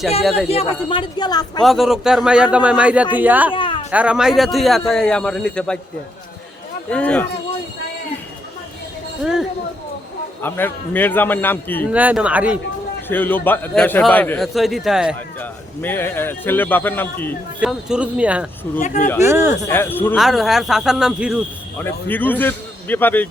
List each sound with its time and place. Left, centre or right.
0.4 s a man's voice: left
1.6 s a man's voice: centre
3.5 s a sound: centre
3.9 s a man's voice: centre
6.9 s a man's voice: centre
9.2 s a man's voice: centre
11.9 s a man's voice: centre
13.1 s a man's voice: centre
17.6 s a man's voice: centre
19.6 s a man's voice: centre
21.8 s a man's voice: centre